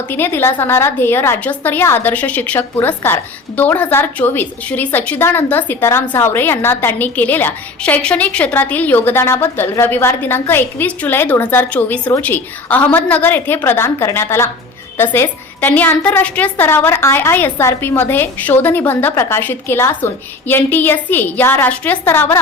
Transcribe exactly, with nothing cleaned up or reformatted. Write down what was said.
वतीने दिला जाणारा ध्येय राज्यस्तरीय आदर्श शिक्षक पुरस्कार दोन हजार चोवीस श्री सच्चिदानंद सीताराम झावरे यांना त्यांनी केलेल्या शैक्षणिक क्षेत्रातील योगदानाबद्दल रविवार दिनांक एकवीस जुलै दोन हजार चोवीस रोजी अहमदनगर येथे प्रदान करण्यात आला. तसेच त्यांनी आंतरराष्ट्रीय स्तरावर I I S R P मध्ये शोधनिबंध प्रकाशित केला असून N T S C या राष्ट्रीय स्तरावर.